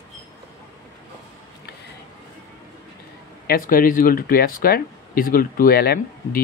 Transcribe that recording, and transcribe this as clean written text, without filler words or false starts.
S square is equal to 2F square is equal to 2LM d.